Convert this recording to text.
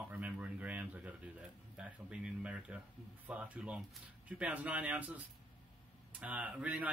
Remember in grams, I got to do that. Back, I've been in America far too long. 2 pounds 9 ounces. Really nice.